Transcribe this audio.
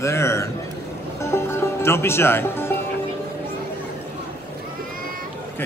There. Don't be shy.